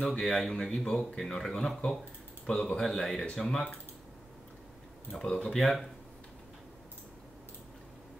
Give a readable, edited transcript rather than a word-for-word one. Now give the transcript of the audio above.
Que hay un equipo que no reconozco, puedo coger la dirección MAC, la puedo copiar.